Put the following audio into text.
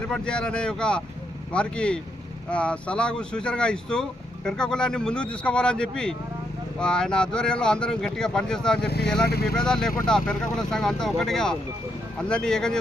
ఏర్పాటు చేయాలనే ఒక వారికి సలహా సూచనగా ఇస్తూ పెరక కులాన్ని ముందుకు తీసుకోవాలని చెప్పి ఆయన ఆధ్వర్యంలో అందరం గట్టిగా పనిచేస్తామని చెప్పి ఎలాంటి విభేదాలు లేకుండా పెరక కుల సంఘం అంతా ఒకటిగా అందరినీ ఏకం.